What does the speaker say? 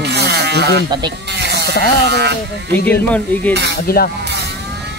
Eagle. Patik. Ah, okay. Eagle mon, eagle. Agila.